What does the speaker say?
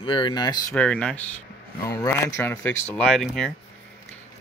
Very nice, very nice. All right, I'm trying to fix the lighting here.